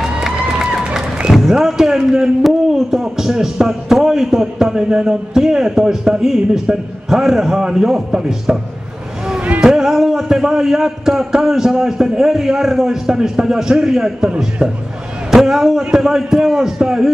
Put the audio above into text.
Rakennemuutoksesta toitottaminen on tietoista ihmisten harhaan johtamista. Te haluatte vain jatkaa kansalaisten eriarvoistamista ja syrjäyttämistä. Te haluatte vain tehostaa.